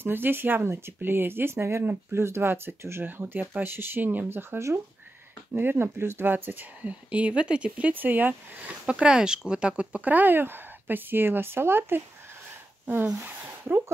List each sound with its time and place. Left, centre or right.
0.0 s speech: right
0.7 s speech: right
3.1 s speech: right
4.3 s speech: right
7.9 s speech: right
8.8 s speech: centre
10.0 s speech: right
13.2 s speech: right